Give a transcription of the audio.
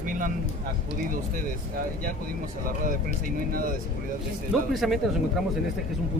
Han acudido ustedes? Ya acudimos a la rueda de prensa y no hay nada de seguridad de ese lado. No, precisamente nos encontramos en este que es un punto.